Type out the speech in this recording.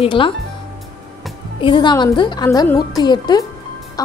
இதுதான் வந்து அந்த 108.